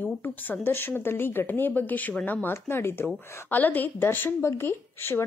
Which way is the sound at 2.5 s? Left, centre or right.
Left.